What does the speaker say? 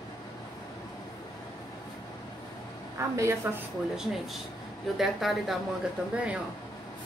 Amei essas folhas, gente. E o detalhe da manga também, ó.